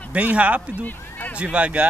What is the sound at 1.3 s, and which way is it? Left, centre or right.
Speech, right.